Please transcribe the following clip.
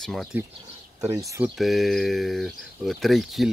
Aproximativ 303 kg.